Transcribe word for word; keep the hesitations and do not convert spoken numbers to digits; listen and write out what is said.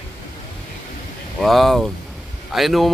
Wow. I know.